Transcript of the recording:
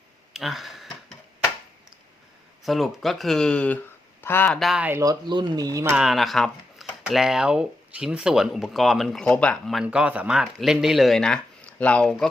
อ่ะ สรุปก็คือถ้าได้รถรุ่นนี้มานะครับ แล้วชิ้นส่วนอุปกรณ์มันครบอ่ะมันก็สามารถเล่นได้เลยนะ เราก็